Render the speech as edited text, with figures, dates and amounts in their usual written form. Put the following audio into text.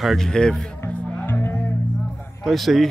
Hard Heavy. Então é isso aí.